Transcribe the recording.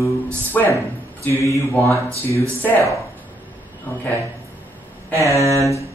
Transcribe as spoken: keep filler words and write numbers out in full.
Swim? Do you want to sail? Okay. And